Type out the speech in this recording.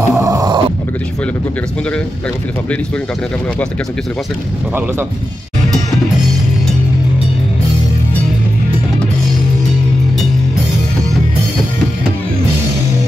Am pregătit și foile pe proprie răspundere, care vor fi de fapt playlist-uri, în caz că ne întreabă lumea, bă, astea chiar sunt piesele voastre, în halul ăsta.